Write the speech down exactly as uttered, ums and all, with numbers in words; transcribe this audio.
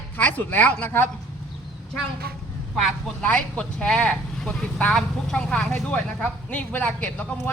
ท้ายสุดแล้วนะครับ ช่างก็ฝากกดไลค์กดแชร์ กดติดตามทุกช่องทางให้ด้วยนะครับ นี่เวลาเก็บเราก็ม้วน